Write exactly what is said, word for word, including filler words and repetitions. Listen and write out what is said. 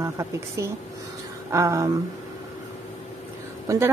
Kapixie. Um, punta lang.